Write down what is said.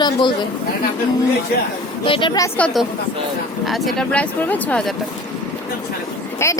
বলবে। তো এটার প্রাইস কত? আচ্ছা, এটার প্রাইস পড়বে 6000 টাকা। এটা।